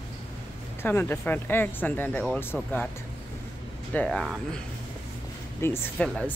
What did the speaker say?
Ton of different eggs, and then they also got the these fillers.